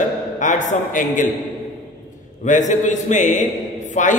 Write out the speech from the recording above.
At some angle. वैसे तो इसमें 5